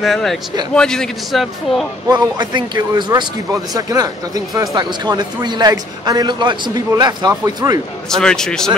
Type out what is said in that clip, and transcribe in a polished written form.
Their legs. Yeah. Why do you think it deserved 4? Well, I think it was rescued by the second act. I think first act was kind of 3 legs, and it looked like some people left halfway through. That's very true. Some